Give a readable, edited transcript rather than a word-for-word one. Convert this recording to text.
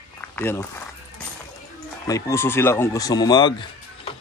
Ayan oh. May puso sila kung gusto mo mag.